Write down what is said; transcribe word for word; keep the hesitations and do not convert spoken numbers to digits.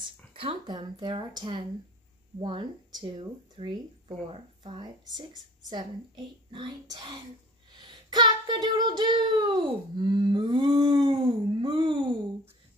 Count them, there are ten. One, two, three, four, five, six, seven, eight, nine, ten. Cock-a-doodle-doo! Moo, moo.